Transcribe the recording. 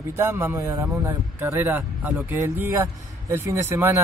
Capitán, vamos a armar una carrera a lo que él diga. El fin de semana.